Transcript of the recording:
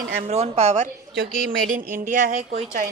Amaron power, जो कि made in India है, कोई चाइना।